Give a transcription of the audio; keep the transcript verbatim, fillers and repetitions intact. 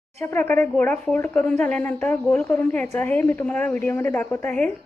अशा प्रकारे गोळा फोल्ड करून झाल्यानंतर गोल करून घ्यायचा आहे. मी तुम्हाला व्हिडिओमध्ये दाखवत आहे.